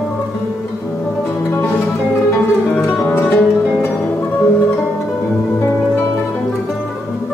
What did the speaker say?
(no speech)